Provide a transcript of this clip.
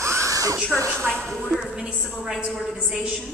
The church-like order of many civil rights organizations.